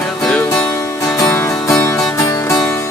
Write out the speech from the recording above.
Hello.